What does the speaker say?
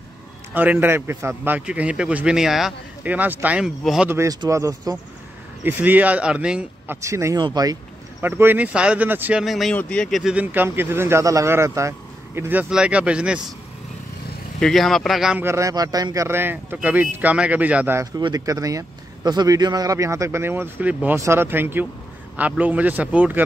और in drive के साथ, बाकी कहीं पे कुछ भी नहीं आया। लेकिन आज टाइम बहुत वेस्ट हुआ दोस्तों, इसलिए आज अर्निंग अच्छी नहीं हो पाई। बट कोई नहीं, सारे दिन अच्छी अर्निंग नहीं होती है, किसी दिन कम किसी दिन ज़्यादा लगा रहता है। It just like a business, क्योंकि हम अपना काम कर रहे हैं, पार्ट टाइम कर रहे हैं, तो कभी कम है कभी ज़्यादा है, उसकी कोई दिक्कत नहीं है। दोस्तों वीडियो में अगर आप यहाँ तक बने हुए हैं तो उसके लिए बहुत सारा thank you. आप लोग मुझे सपोर्ट कर।